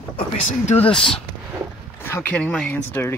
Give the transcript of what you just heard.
Obviously do this without getting my hands dirty.